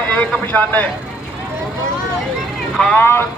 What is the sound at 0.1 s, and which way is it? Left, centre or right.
Speech, left.